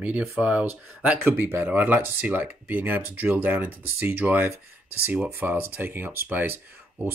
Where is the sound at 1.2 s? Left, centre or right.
Right.